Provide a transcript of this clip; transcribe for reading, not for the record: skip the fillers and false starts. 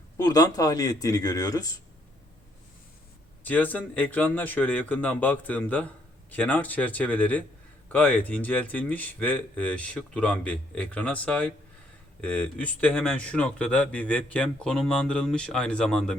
Buradan tahliye ettiğini görüyoruz. Cihazın ekranına şöyle yakından baktığımda kenar çerçeveleri gayet inceltilmiş ve şık duran bir ekrana sahip. Üstte hemen şu noktada bir webcam konumlandırılmış. Aynı zamanda